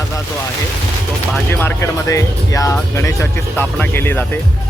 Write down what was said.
जो आहे तो भाजी मार्केटमध्ये या गणेशाची स्थापना केली जाते.